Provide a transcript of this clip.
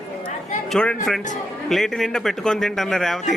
చూడండి friends, plate నిండా పెట్టుకొని తింటున్న రేవతి.